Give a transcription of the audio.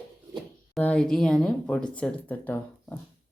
അരി ഞാൻ പൊടിച്ചെടുത്തിട്ടോ.